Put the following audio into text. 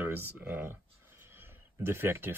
Is defective.